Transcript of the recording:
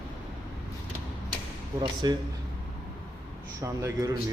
Burası şu anda görülmüyor.